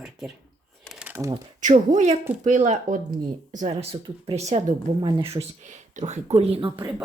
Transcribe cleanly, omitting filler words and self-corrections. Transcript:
От. Чого я купила одні? Зараз отут присяду, бо в мене щось трохи коліно прибавило.